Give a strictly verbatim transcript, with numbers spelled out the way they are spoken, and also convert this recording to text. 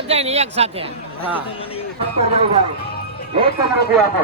એક સાથે. હા. એક જ રૂપિયો આપો.